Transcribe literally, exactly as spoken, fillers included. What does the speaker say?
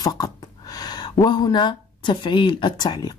فقط. وهنا تفعيل التعليق.